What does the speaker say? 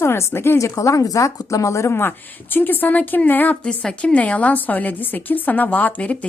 Sonrasında gelecek olan güzel kutlamalarım var. Çünkü sana kim ne yaptıysa, kim ne yalan söylediyse, kim sana vaat verip de